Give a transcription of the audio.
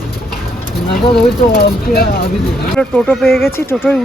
টোটো পেয়ে গেছি, টোটোয়।